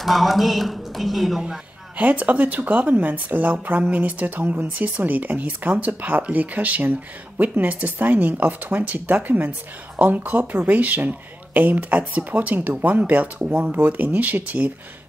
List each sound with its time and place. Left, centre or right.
0.0 s speech: centre
2.0 s speech: right